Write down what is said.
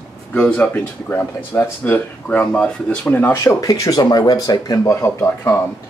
Goes up into the ground plane. So that's the ground mod for this one, and I'll show pictures on my website, pinballhelp.com.